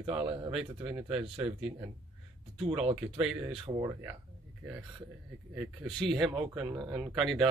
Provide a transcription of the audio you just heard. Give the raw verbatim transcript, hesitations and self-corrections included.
Italië weten te winnen in tweeduizend zeventien en de Tour al een keer tweede is geworden. Ja, ik, ik, ik zie hem ook een, een kandidaat.